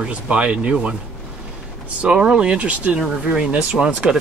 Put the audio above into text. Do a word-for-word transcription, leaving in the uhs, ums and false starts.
Or just buy a new one. So I'm really interested in reviewing this one. It's got a